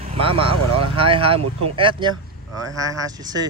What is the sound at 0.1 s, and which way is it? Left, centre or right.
Speech, centre.